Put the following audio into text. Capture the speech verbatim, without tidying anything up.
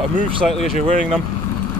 Move slightly as you're wearing them.